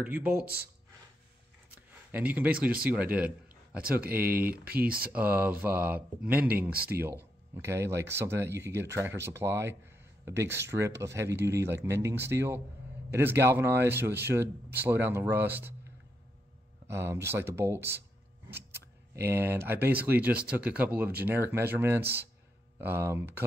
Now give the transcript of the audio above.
U-bolts. And you can basically just see what I did. I took a piece of mending steel, okay, like something that you could get at Tractor Supply, a big strip of heavy duty like mending steel. It is galvanized, so it should slow down the rust, just like the bolts. And I basically just took a couple of generic measurements, cut